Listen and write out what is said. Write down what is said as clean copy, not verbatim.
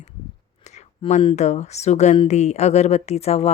मंद सुगंधी अगरबत्तीचा.